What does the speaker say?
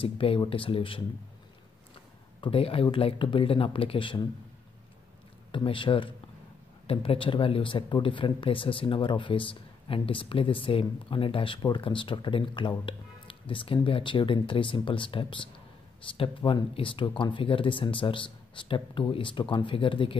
Zigbee IoT solution. Today I would like to build an application to measure temperature values at two different places in our office and display the same on a dashboard constructed in cloud. This can be achieved in three simple steps. Step 1 is to configure the sensors. Step 2 is to configure the